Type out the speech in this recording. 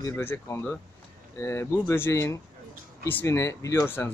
Bir böcek kondu. Bu böceğin ismini biliyorsanız.